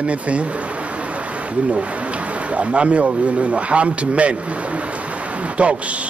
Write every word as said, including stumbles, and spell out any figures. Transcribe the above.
Anything, you know, an army of you know, armed men, thugs.